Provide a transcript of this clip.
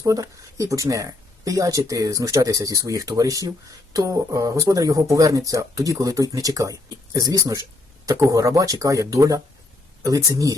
Господар і почне пиячити, знущатися зі своїх товаришів, то господар його повернеться тоді, коли той не чекає. Звісно ж, такого раба чекає доля лицемірів.